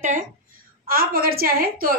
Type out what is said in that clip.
है। आप अगर चाहे तो।